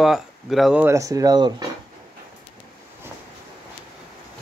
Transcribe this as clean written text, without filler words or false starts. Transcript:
Graduado el acelerador.